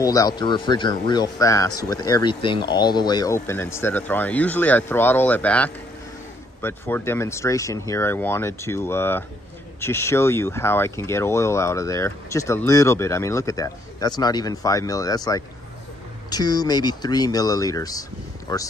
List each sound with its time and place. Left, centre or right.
0.0 s speech: centre